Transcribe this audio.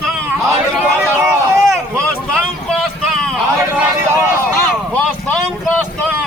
కోస్తాం కోస్తాం కోస్తాం కోస్తాం.